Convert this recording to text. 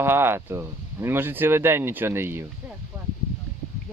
Багато. Він може цілий день нічого не їв. Все, хватить.